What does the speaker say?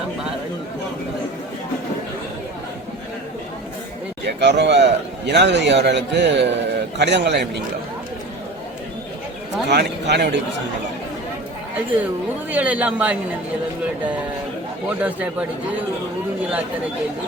கௌரவ ஜனாதிபதி அவர்களுக்கு கடிதங்கள் அனுப்பினீங்களா? காணி விடுவிப்பு சம்பந்தம். அது உறுதிகள் எல்லாம் வாங்கினது. எங்கள்கிட்ட போட்டோஸை படித்து உறுதிகள் அத்தனை சொல்லி.